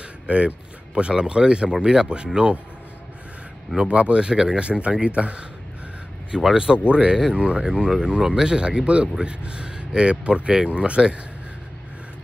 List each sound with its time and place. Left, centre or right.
0.3 s speech: right
3.7 s speech: right
6.3 s speech: centre
6.8 s speech: right
7.6 s speech: centre
8.5 s speech: right